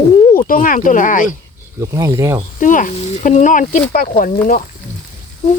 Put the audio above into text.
ตัวงามตัวละอ้าย เกือบง่ายแล้ว ตัวเพิ่นนอนกินปลาขอนอยู่เนาะ